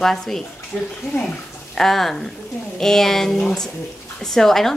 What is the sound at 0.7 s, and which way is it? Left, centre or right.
Speech, centre.